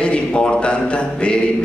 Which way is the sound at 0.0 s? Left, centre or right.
Centre.